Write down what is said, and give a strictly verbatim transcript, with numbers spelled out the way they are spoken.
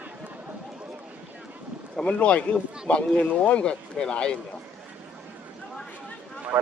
แต่มันลอยคือบางอื่นโอ้ยมันก็ได้หลายอย่างเดียว